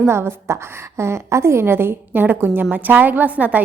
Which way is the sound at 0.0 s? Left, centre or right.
Right.